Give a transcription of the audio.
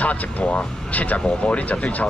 炒一盘75块，你绝对炒。